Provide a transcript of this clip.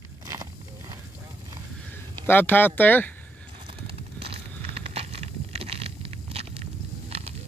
That path there.